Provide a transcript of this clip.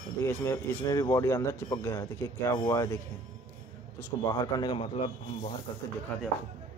तो देखिए इसमें भी बॉडी अंदर चिपक गया है। देखिए क्या हुआ है, देखिए। तो इसको बाहर करने का मतलब हम बाहर करके दिखाते हैं आपको।